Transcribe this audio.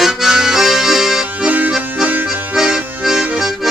(no speech)